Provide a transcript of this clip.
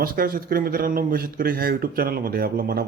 नमस्कार शेतकरी मित्रांनो, मी शेतकरी ह्या यूट्यूब चॅनलमध्ये आपलं मना.